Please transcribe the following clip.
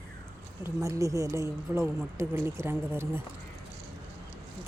ஒரு மல்லிகையில் எவ்வளவு மொட்டுகள் நிற்கிறாங்க பாருங்க.